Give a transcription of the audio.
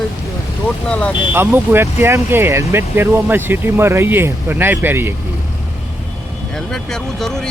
ચોટ ના લાગે. અમુક વ્યક્તિ એમ કે હેલ્મેટ પહેરવામાં સિટીમાં રહીએ તો નહીં પહેરી શકીએ. હેલ્મેટ પહેરવું જરૂરી.